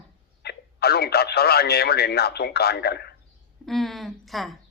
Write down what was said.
เอาลงจากศาลาใหญ่มาเล่นน้ำสงกรานต์กัน ค่ะ